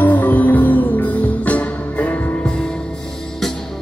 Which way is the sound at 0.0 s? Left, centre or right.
Left.